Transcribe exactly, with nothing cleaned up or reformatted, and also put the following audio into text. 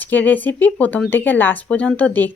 আজকের রেসিপি প্রথম থেকে লাস্ট পর্যন্ত দেখ।